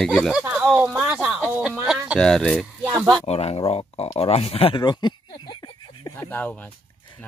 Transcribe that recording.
Iki lho. Sak omah, sak omah. Jare Ya, Mbak. Orang rokok, orang warung. Nggak tahu, Mas.